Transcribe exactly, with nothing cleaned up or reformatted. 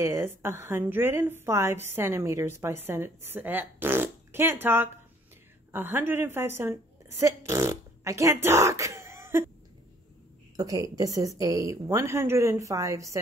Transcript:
Is a hundred and five centimeters by cent. Can't talk. a hundred and five cent. Sit. I can't talk. Okay, this is a one hundred and five centimeters.